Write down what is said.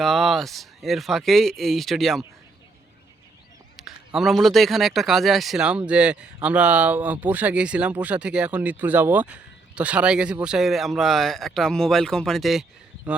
গাছ, এর ফাঁকেই এই স্টেডিয়াম। আমরা মূলত এখানে একটা কাজে আসছিলাম যে আমরা পোরশা গিয়েছিলাম, পোরশা থেকে এখন নিতপুর যাব। তো সারাই গেছি পোরশায়, আমরা একটা মোবাইল কোম্পানিতে।